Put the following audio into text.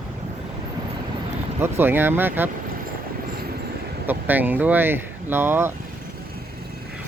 รถสวยงามมากครับ ตกแต่งด้วยล้อ